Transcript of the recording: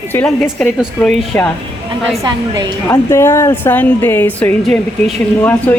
So ilang days ka dito sa Croatia? Until Sunday. Until Sunday. So enjoy ang vacation mo, ha. So.